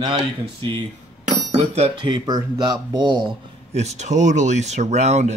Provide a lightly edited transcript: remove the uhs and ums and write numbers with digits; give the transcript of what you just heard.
Now you can see with that taper, that bowl is totally surrounded.